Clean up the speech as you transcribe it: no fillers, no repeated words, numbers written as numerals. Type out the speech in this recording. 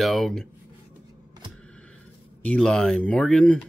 Dog. Eli Morgan.